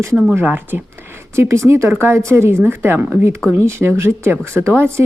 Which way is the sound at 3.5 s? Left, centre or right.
Right.